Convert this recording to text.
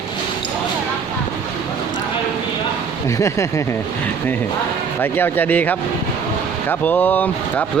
นี่ ไปแก้วใจดีครับ ครับผมครับ.